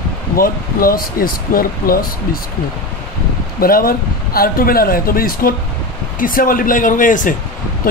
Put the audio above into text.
One plus a square plus b square, बराबर। R2 में लाना है तो मैं इसको किससे मल्टीप्लाई करूँगा? ए से। तो।